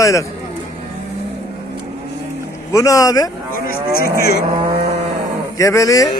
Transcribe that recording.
Aylık. Bu ne abi? 13,5 diyor. Gebeliği?